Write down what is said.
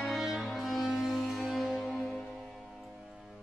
(no speech)